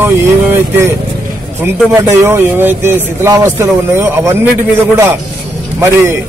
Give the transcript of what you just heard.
ఏవైతే కుంటుపడ్డాయో, ఏవైతే శిథిలావస్థలో ఉన్నాయో అవన్నిటి మీద కూడా మరి.